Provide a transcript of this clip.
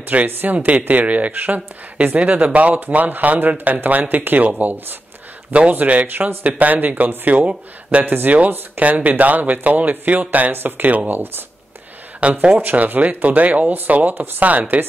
Tritium DT reaction is needed about 120 kilovolts. Those reactions, depending on fuel that is used, can be done with only few tens of kilovolts. Unfortunately, today also a lot of scientists